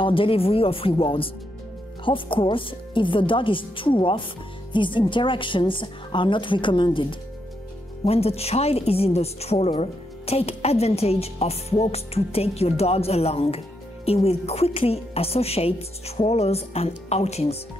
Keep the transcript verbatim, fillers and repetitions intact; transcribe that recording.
Or delivery of rewards. Of course, if the dog is too rough, these interactions are not recommended. When the child is in the stroller, take advantage of walks to take your dogs along. He will quickly associate strollers and outings.